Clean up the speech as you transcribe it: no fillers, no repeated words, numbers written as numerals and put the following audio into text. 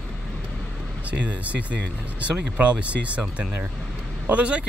See if somebody could probably see something there. Oh, there's like